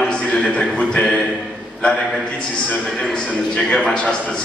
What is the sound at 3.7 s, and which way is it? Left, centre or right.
Speech, centre.